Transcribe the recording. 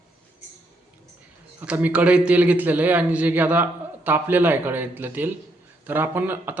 आता मी कढईत तेल घेतलेलं आहे आणि जे की आता तापलेलं आहे कढईतलं तेल, तर आपण आता.